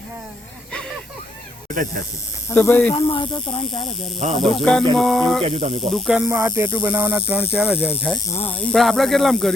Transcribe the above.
જ થશે. તો ભાઈ દુકાનમાં તો 3-4 હજાર. હા, બસ એવું કહેજો તમે કહો. દુકાનમાં આ ટેટુ બનાવવાના 3-4 હજાર થાય. હા. પણ આપણે કેટલામાં કર્યું?